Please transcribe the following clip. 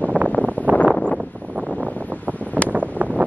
(no speech)